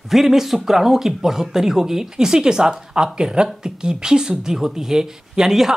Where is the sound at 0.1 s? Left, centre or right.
Centre.